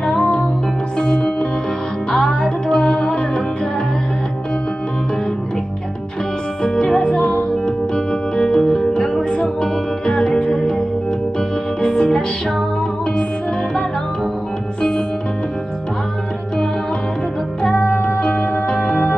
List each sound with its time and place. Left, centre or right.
0.2 s music: left
6.6 s music: centre
14.8 s music: left
17.7 s music: left
18.2 s music: left